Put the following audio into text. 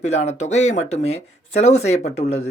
தொகையை மட்டுமே செலவு செய்யப்பட்டுள்ளது.